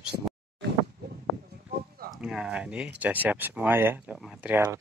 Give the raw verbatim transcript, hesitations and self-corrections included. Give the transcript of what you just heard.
Semua. Nah, ini sudah siap semua ya untuk material.